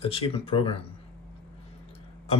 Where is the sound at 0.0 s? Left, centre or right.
Left.